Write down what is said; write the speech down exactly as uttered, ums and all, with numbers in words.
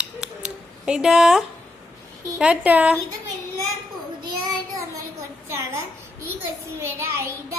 Aida, Tata. ഇത് പിന്നെ പുതിയതായിട്ട് വന്നൊരു കൊച്ചാണ്. ഈ കൊച്ചിന് പേര് ഐഡ.